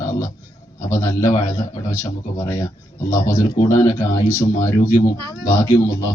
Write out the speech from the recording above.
അല്ലാഹ്. അപ്പൊ നല്ല വഅദ് അവിടെ വെച്ച് നമുക്ക് പറയാം. അള്ളാഹു അതിൽ കൂടാനൊക്കെ ആയുസ്സും ആരോഗ്യവും ഭാഗ്യവും അള്ളാഹു.